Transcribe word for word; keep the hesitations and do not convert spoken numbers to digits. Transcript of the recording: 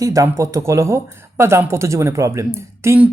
দাম্পত্য কলহ বা দাম্পত্য জীবনে প্রবলেম, তিন।